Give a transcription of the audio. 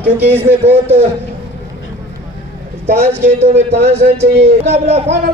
क्योंकि इसमें बहुत 5 गेंदों में 5 रन चाहिए। मुकाबला फाइनल।